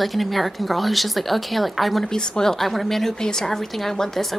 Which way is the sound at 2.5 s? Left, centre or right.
Centre.